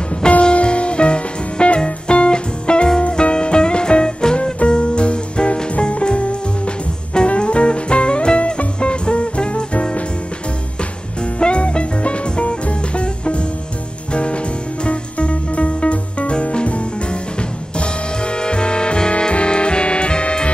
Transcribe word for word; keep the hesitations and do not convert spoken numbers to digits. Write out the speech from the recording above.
(no speech)